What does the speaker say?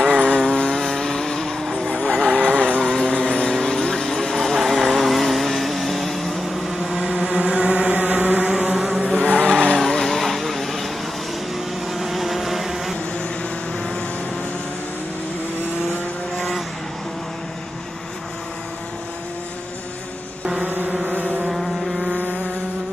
(no speech)